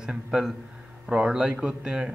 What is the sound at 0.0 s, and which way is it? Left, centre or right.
Speech, centre.